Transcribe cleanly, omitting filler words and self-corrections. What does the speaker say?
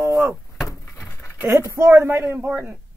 whoa. They hit the floor, they might be important.